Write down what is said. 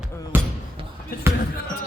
퇴출해야 될 것 같아.